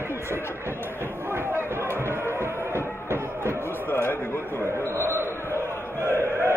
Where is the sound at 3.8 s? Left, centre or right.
Left.